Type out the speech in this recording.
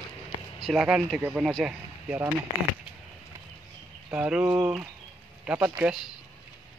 Silahkan dikepoin aja biar rame. Baru dapat guys.